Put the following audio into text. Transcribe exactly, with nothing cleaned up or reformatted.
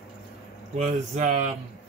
Was um,